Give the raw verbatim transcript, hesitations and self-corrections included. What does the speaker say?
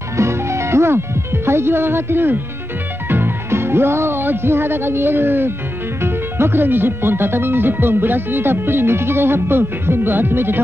うわ、生え際が上がってる。うわー、地肌が見える。枕にじゅっぽん、畳にじゅっぽん、ブラシにたっぷり、抜き毛剤はっぽん、全部集めて。